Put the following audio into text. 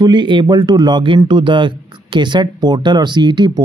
Fully able to log into the KSET portal or CET portal.